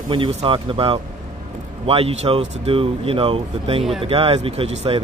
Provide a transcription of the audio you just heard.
When you was talking about why you chose to do, you know, the thing with the guys, because you say